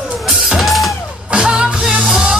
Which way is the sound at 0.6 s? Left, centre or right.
Centre.